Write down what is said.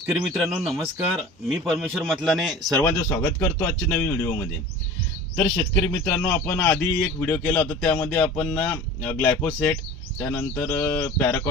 शेतकरी मित्रांनो नमस्कार, मी परमेश्वर मतलाने सर्वांचं स्वागत करतो आजच्या नवीन व्हिडिओमध्ये. तर शेतकरी मित्रांनो, आपण आधी एक व्हिडिओ केला होता, त्यामध्ये आपण ग्लायफोसेट, त्यानंतर.